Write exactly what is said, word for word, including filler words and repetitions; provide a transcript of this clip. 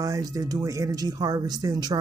They're doing energy harvesting, trying.